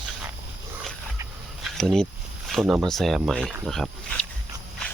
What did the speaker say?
ตัวนี้ต้นเอามาแซมใหม่นะครับ